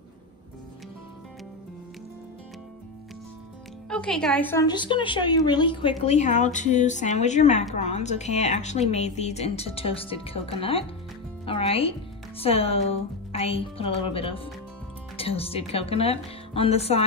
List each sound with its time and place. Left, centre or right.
3.9 s a woman's voice: centre
11.4 s music: centre
12.4 s a woman's voice: centre